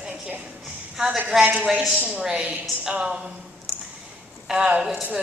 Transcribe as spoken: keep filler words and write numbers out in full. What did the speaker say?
Thank you. How the graduation rate, um, uh, which was.